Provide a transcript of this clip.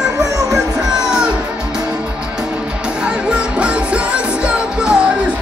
Will return and will possess your bodies.